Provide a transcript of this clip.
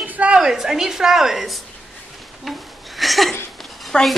Flowers. I need flowers. Right.